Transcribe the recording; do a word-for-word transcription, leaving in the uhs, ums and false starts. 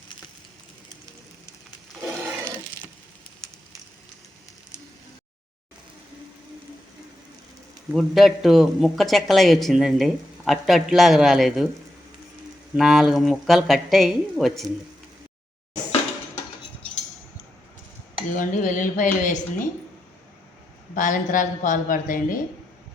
గుడ్డట్టు ముక్క చెక్కలై వచ్చిందండి. అట్టు అట్టులాగా రాలేదు, నాలుగు ముక్కలు కట్టయి వచ్చింది. ఇదిగోండి వెల్లుల్లిపాయలు వేసింది. బాలింతరాలకి పాలు పడతాయండి.